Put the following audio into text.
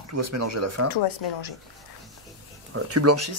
Tout va se mélanger à la fin. Tout va se mélanger. Voilà. Tu blanchis.